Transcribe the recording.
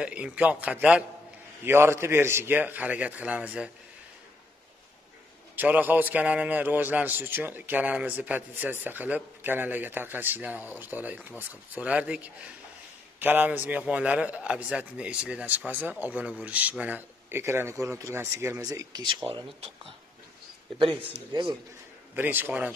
Imkon qadar yoritib berishiga harakat qilamiz. Chorva House kanalini rivojlanishi uchun kanalimizni podpisatsiya qilib, kanallarga tarqatishlarni o'rtoqlar iltimos qilib so'rardik. Kanalimiz mehmonlari обязательно esinglardan chiqmasin, obuna bo'lish. Mana ekranda ko'rinib turgan sigirimiz ikkinchi qorinni tuqqan. Birinchi sigir bu. Birinchi qorin.